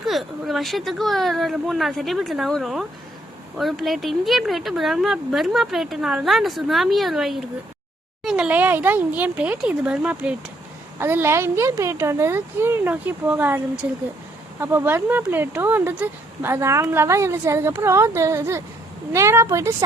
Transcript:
ஒரு வருஷத்துக்கு ஒரு 3-4 சென்டிமீட்டர் நகரும். ஒரு plate, Indian plate Burma பிளேட்டுனால தான் அந்த சுனாமியே உருவாகியிருக்கு. இல்லையா, இதுதான் இந்தியன் பிளேட், இது பர்மா பிளேட். அதில் இந்தியன் பிளேட் வந்து கீழ் நோக்கி போக ஆரம்பிச்சிருக்கு. அப்போ பர்மா பிளேட்டும் வந்துட்டு அது நார்மலாக தான் இருந்துச்சு. அதுக்கப்புறம் இது நேராக போயிட்டு.